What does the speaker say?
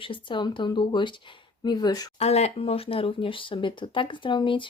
Przez całą tą długość mi wyszło. Ale można również sobie to tak zrobić.